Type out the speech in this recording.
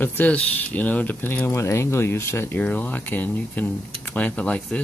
But this, you know, depending on what angle you set your lock in, you can clamp it like this.